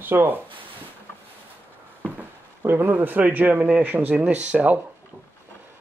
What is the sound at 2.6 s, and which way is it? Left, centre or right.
Speech, right.